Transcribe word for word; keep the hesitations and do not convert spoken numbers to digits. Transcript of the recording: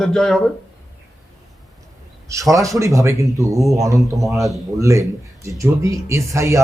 জয় হবে। সরাসরিভাবে কিন্তু অনন্ত মহারাজ বললেন যে যদি এসআইআর।